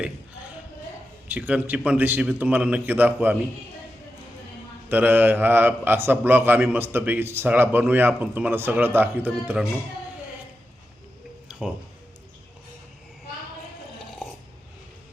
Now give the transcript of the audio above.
चिकनची पण रेसिपी तुम्हाला नक्की दाखवू आम्ही. तर हा असा ब्लॉग आम्ही मस्तपैकी सगळा बनवूया आपण, तुम्हाला सगळं दाखवतो मित्रांनो. हो.